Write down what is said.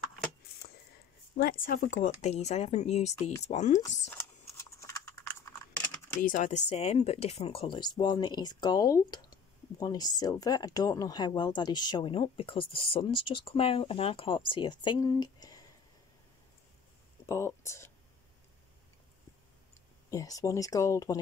Let's have a go at these. I haven't used these ones. These are the same but different colours. One is gold, one is silver. I don't know how well that is showing up because the sun's just come out and I can't see a thing. But yes, one is gold, one